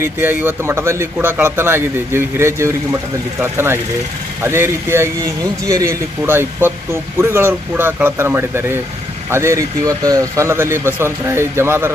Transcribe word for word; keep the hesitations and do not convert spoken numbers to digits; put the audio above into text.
ರೀತಿಯಾಗಿ ಇವತ್ತು ಮಠದಲ್ಲಿ ಕೂಡ ಕಳತನ ಆಗಿದೆ. ಜೆ ಹಿರೇಜೇವರ್ಗಿ ಮಠದಲ್ಲಿ ಕಳತನ ಆಗಿದೆ. ಅದೇ ರೀತಿಯಾಗಿ ಹಿಂಚಿಗೇರಿಯಲ್ಲಿ ಕೂಡ ಇಪ್ಪತ್ತು ಕುರಿಗಳು ಕೂಡ ಕಳತನ ಮಾಡಿದ್ದಾರೆ. ಅದೇ ರೀತಿ ಇವತ್ತು ಸೊನ್ನದಲ್ಲಿ ಬಸವಂತರಾಯ್ ಜಮಾದಾರ.